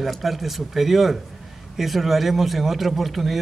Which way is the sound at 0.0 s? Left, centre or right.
Centre.